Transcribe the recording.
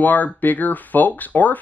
Are bigger folks, or if